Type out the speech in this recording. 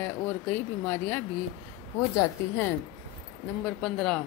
और कई बीमारियां भी हो जाती हैं। नंबर 15।